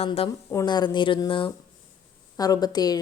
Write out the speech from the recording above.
ഉണർന്നിരുന്ന്. 67.